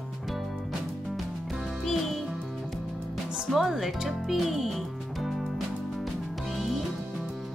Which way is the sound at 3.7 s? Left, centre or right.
Centre.